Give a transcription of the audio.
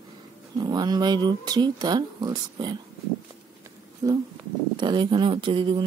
1 by root 3 তার whole square হলো। তাহলে এখানে হচ্ছে দুই দুগুণে।